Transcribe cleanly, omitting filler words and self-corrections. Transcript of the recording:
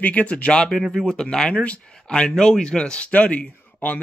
If he gets a job interview with the Niners, I know he's going to study on